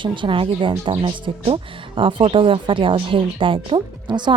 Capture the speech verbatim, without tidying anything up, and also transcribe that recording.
ಚೆನ್ನಾಗಿದೆ ಅಂತ ಅನ್ನಿಸ್ತಿತ್ತು. ಫೋಟೋಗ್ರಾಫರ್ ಯಾವ್ದು ಹೇಳ್ತಾಯಿದ್ರು. ಸೊ.